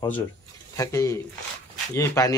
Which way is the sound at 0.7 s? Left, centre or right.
Centre.